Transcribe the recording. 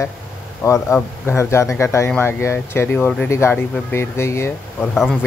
और अब घर जाने का टाइम आ गया है। चेरी ऑलरेडी गाड़ी पे बैठ गई है और हम।